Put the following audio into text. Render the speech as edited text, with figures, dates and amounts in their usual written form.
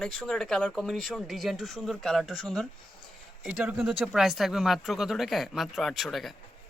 অনেক সুন্দর একটা কালার কম্বিনেশন, ডিজাইনটা সুন্দর, কালারটা সুন্দর। এটারও কিন্তু হচ্ছে প্রাইস থাকবে মাত্র কত টাকায়? মাত্র 800 টাকা।